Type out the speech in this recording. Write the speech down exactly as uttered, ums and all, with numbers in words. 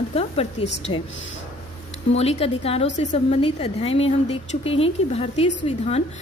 का प्रतिष्ठित है। मौलिक अधिकारों से संबंधित अध्याय में हम देख चुके हैं कि भारतीय संविधान।